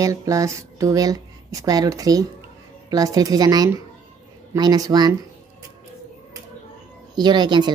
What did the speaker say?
Plus 12 square root 3 plus 3 3 जा 9 minus 1, यो र यो cancel.